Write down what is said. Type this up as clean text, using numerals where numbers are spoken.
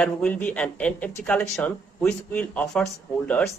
There will be an NFT collection which will offer holders.